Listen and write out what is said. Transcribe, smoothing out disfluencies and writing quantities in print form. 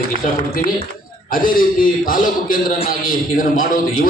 ಇಷ್ಟಪಡ್ತೀವಿ. ಅದೇ ರೀತಿ ತಾಲೂಕು ಕೇಂದ್ರನಾಗಿ ಇದನ್ನು ಮಾಡೋದು.